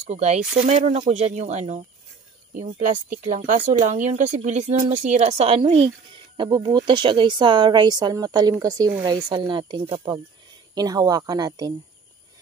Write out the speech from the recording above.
Ko guys. So meron ako dyan yung ano, yung plastic lang. Kaso lang, yun kasi bilis nun masira sa ano eh. Nabubutas siya guys sa Rizal. Matalim kasi yung Rizal natin kapag inahawakan natin.